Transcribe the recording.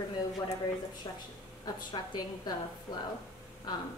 Remove whatever is obstructing the flow.